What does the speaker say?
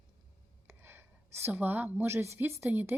Сова може з відстані.